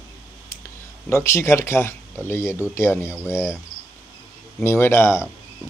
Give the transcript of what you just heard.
ဒီးခံခါတခါ တၢ်လၢယအဲၣ်ဒိးတဲအီၤန့ၣ် အဝဲ မ့ၢ်ဝဲဒၣ် ဘ